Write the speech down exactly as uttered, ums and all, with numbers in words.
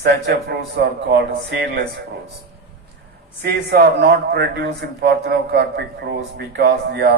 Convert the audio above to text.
Such a fruits are called seedless fruits. Seeds are not produced in parthenocarpic fruits because they are